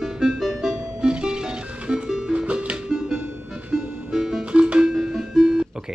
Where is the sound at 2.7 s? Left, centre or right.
Centre.